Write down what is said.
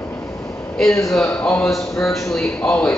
It is almost virtually always.